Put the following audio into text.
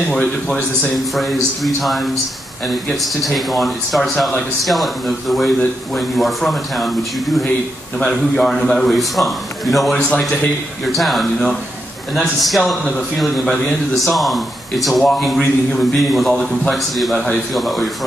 Where it deploys the same phrase three times, and it gets to take on, it starts out like a skeleton of the way that when you are from a town, which you do hate, no matter who you are, no matter where you're from, you know what it's like to hate your town, you know? And that's a skeleton of a feeling, and by the end of the song, it's a walking, breathing human being with all the complexity about how you feel about where you're from.